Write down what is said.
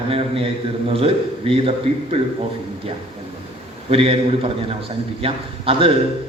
ഭരണഘടനയായി തീർന്നത് We the People of India എന്നത്. ഒരു കാര്യം കൂടി പറഞ്ഞ് ഞാൻ അവസാനിപ്പിക്കാം. അത്.